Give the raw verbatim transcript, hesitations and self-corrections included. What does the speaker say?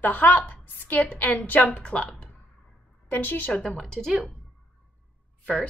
The Hop, Skip, and Jump Club. Then she showed them what to do. First,